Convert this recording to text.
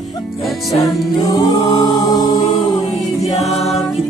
Ka chan nu.